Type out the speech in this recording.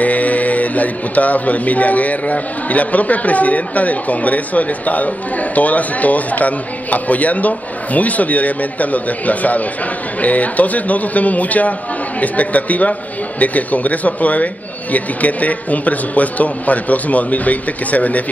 La diputada Flor Emilia Guerra y la propia presidenta del Congreso del Estado, todas y todos están apoyando muy solidariamente a los desplazados. Entonces nosotros tenemos mucha expectativa de que el Congreso apruebe y etiquete un presupuesto para el próximo 2020 que sea benéfico.